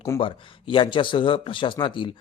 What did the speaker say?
कुंभार यांच्यासह प्रशासनातील.